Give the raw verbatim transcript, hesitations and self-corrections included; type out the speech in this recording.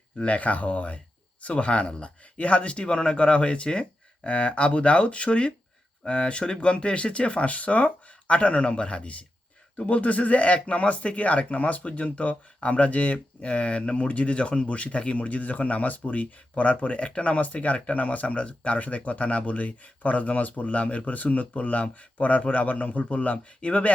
লেখা হয়। সুবহানাল্লাহ। এই হাদিসটি বর্ণনা করা হয়েছে আবু দাউদ শরীফ শরীফ গ্রন্থে এসেছে পাঁচশো আটান্ন নম্বর হাদিসে। তো বলতেছে যে এক নামাজ থেকে আরেক নামাজ পর্যন্ত আমরা যে মসজিদে যখন বসে থাকি, মসজিদে যখন নামাজ পড়ি, পড়ার পরে একটা নামাজ থেকে আরেকটা নামাজ আমরা কারোর সাথে কথা না বলে ফরজ নামাজ পড়লাম, এরপরে সুন্নত পড়লাম, পড়ার পরে আবার নফল পড়লাম, এভাবে।